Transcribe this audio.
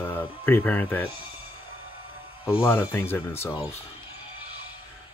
Pretty apparent that a lot of things have been solved.